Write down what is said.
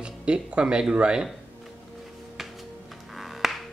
E com a Meg Ryan.